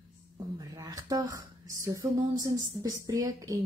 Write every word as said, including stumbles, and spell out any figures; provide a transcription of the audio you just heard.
Om regtig soveel nonsens te bespreek en.